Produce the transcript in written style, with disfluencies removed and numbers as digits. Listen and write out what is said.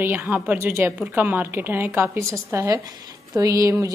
यहाँ पर जो जयपुर का मार्केट है काफ़ी सस्ता है, तो ये मुझे।